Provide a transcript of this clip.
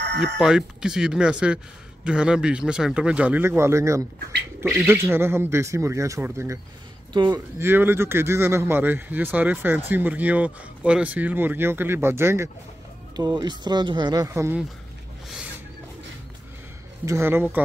ये पाइप की सीध में ऐसे जो है ना बीच में सेंटर में जाली लगवा लेंगे हम, तो इधर जो है ना हम देसी मुर्गियाँ छोड़ देंगे। तो ये वाले जो केजेस हैं ना हमारे, ये सारे फैंसी मुर्गियों और असील मुर्गियों के लिए बच जाएंगे। तो इस तरह जो है ना हम जो है ना वो काम।